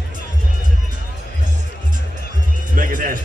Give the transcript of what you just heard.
Mega Dash.